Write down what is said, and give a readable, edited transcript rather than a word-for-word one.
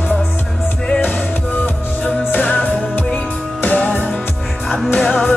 My senses push inside the weight I never.